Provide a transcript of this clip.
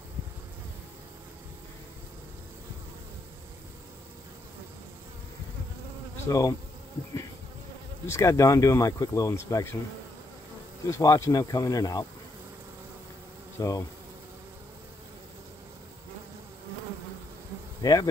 So, just got done doing my quick little inspection. Just watching them come in and out. So, they have